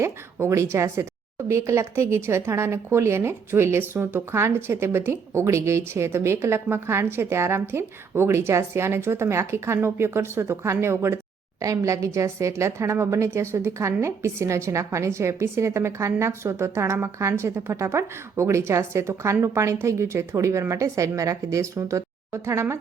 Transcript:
ઓગળી જશે. 2 કલાક થઈ ગઈ છે, અથાણાને ખોલી અને જોઈ લેશું તો ખાંડ છે તે બધી ઓગળી ગઈ છે. તો 2 કલાકમાં ખાંડ છે તે આરામથી ઓગળી જશે અને જો તમે આખી ખાંડનો ઉપયોગ કરશો તો ખાંડને ઓગળતા ટાઈમ લાગી જશે. એટલે અથાણામાં બને ત્યાં સુધી ખાંડને પીસીને જ નાખવાની છે. પીસીને તમે ખાંડ નાખશો તો અથાણામાં ખાંડ છે તે ફટાફટ ઓગળી જશે. તો ખાંડનું પાણી થઈ ગયું છે, થોડી વાર માટે સાઈડમાં રાખી દેશું. તો અથાણામાં.